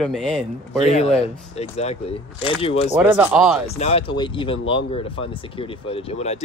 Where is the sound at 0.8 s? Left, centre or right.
Left.